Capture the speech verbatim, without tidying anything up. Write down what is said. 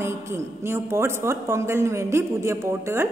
Making new pots for പൊങ്കലിന് വേണ്ടി പുതിയ പോട്ടുകൾ.